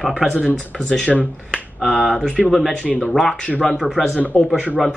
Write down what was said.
President position. There's people been mentioning The Rock should run for president, Oprah should run.